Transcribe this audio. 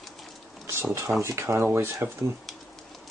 Sometimes you can't always have them.